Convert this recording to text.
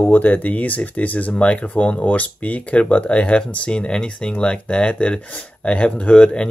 What that is, if this is a microphone or speaker, but I haven't seen anything like that. I haven't heard any.